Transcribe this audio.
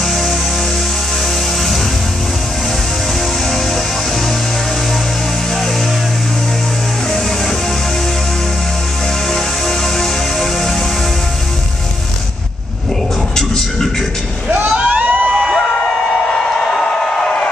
Welcome to the Syndicate.